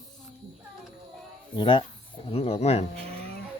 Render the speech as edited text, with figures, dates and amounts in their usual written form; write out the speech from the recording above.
นี่ละมันออกมา